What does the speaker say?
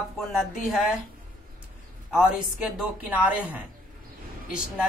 आपको नदी है और इसके दो किनारे हैं। इस।